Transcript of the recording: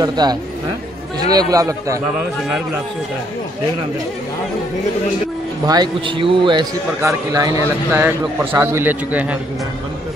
लगता है, इसलिए गुलाब लगता है। बाबा का श्रृंगार गुलाब से होता है, देखना अंदर। भाई कुछ यूँ ऐसी प्रकार की लाइन है, लगता है लोग प्रसाद भी ले चुके हैं।